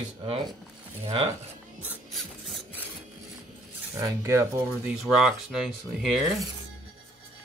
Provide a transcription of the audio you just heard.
Oh, yeah. And get up over these rocks nicely here.